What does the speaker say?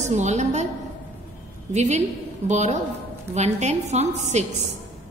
Small number, we will borrow 110 from 6.